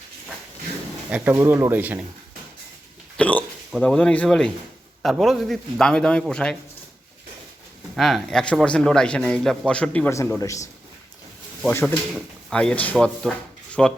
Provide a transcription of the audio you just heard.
একটা গরুও লোড এসে নেই। কথা বোঝো না কিছু বলি? তারপরেও যদি দামে দামে পোষায়, হ্যাঁ, 100% লোড আইসে নেই, এগুলা 65% লোড এসছে, 65 হাইয়েস্ট 70। 70।